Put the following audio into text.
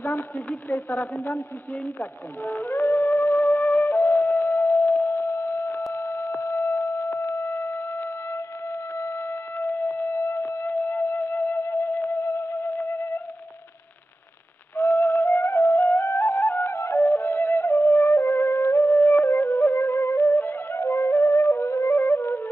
Nizam Tevfik Bey tarafından Hüseyin'i taktım.